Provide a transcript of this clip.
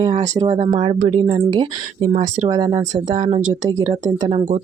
ಆಶೀರ್ವಾದ ಮಾಡಿಬಿಡಿ ನನಗೆ. ನಿಮ್ಮ ಆಶೀರ್ವಾದ ನಾನು ಸದಾ ನನ್ನ ಜೊತೆಗಿರತ್ತೆ ಅಂತ ನಂಗೆ ಗೊತ್ತು.